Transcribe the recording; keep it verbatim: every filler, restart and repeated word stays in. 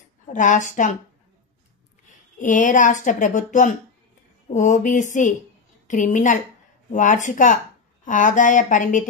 రాష్ట్రం. ఏ రాష్ట్ర ప్రభుత్వం ఓబీసీ క్రిమినల్ వార్షిక ఆదాయ పరిమితి?